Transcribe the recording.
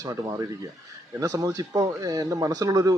മാറിയിരിക്കുക. എന്നെ സംബന്ധിച്ച് ഇപ്പോൾ എന്റെ മനസ്സിലുള്ളൊരു